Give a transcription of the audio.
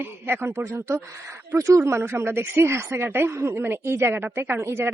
এখন পর্যন্ত প্রচুর মানুষ আমরা দেখছি রাস্তাঘাটে, মানে এই জায়গাটাতে, কারণ এই জায়গাটা।